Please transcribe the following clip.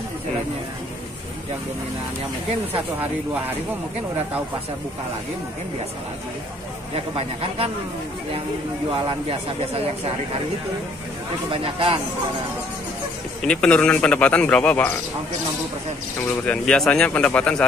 Istilahnya yang dominan. Ya mungkin satu hari dua hari mah mungkin udah tahu pasar buka lagi, mungkin biasa lagi. Ya kebanyakan kan yang jualan biasa-biasa yang sehari-hari itu kebanyakan sekarang. Ini penurunan pendapatan berapa, Pak? Hampir 60%. 60%. Biasanya pendapatan